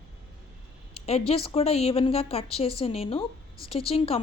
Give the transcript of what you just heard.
Edges కూడా ఈవెన్గా cut చేసి నేను స్టిచ్చింగ్.